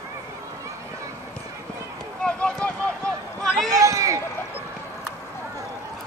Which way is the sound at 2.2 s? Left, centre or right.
Centre.